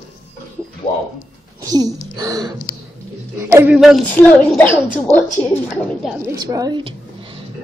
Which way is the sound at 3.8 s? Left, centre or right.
Centre.